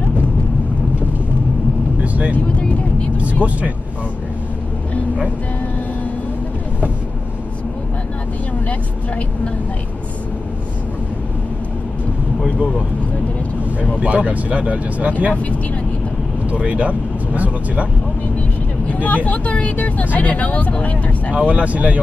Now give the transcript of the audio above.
This lane. What are you doing? Dito Just go straight. Okay. And Right? then, subukan natin yung next right na lights. Uy, go, go. Go, diretso. Kaya mabagal sila dahil dyan sa Not here. 50 na dito. Auto radar. Sumusunod sila. Oh, maybe you should have. Yung mga Hindi, hindi. photo radars na I don't know, we'll go intersection. Ah, wala sila yung